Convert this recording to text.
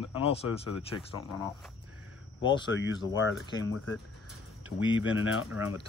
And also so the chicks don't run off. We've also used the wire that came with it to weave in and out around the